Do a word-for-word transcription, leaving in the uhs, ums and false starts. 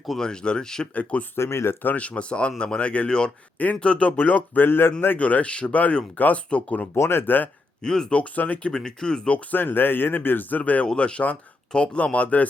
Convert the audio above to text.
Kullanıcıların S H I B ekosistemiyle tanışması anlamına geliyor. Into the Block verilerine göre Shibarium Gas Token'ı Bone'de yüz doksan iki bin iki yüz doksan ile yeni bir zirveye ulaşan toplam adres.